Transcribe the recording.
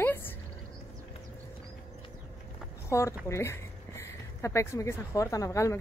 Χόρτο πολύ. Θα παίξουμε και στα χόρτα, να βγάλουμε.